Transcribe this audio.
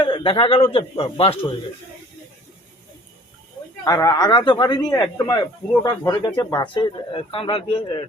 দেখা গেল যে বাস্ট হয়ে গেছে, আর আগাতে পারিনি, একদম পুরোটা ধরে গেছে বাসের কামড়া দিয়ে।